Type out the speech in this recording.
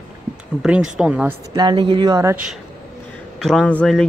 Bridgestone lastiklerle geliyor araç. Turanza ile.